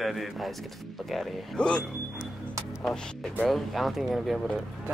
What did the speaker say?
Alright, let's get the fuck out of here. Oh shit, bro. I don't think you're gonna be able to.